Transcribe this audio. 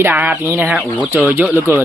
ดาอย่างนี้นะฮะโอ้โหเจอเยอะเหลือเกิน